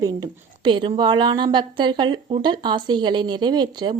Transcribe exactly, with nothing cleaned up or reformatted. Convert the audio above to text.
வேண்டும். பெரும்பாலான பக்தர்கள் உடல் ஆசைகளை நிறைவேற்ற.